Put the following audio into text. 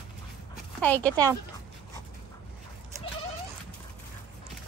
Hey, get down.